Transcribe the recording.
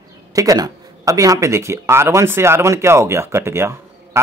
ठीक है ना। अब यहाँ पे देखिए R1 से R1 क्या हो गया, कट गया।